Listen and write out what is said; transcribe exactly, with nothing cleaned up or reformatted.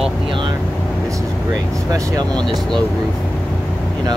Off the iron, this is great, especially I'm on this low roof. You know.